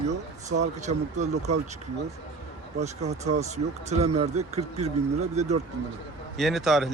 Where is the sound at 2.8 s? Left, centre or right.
Centre.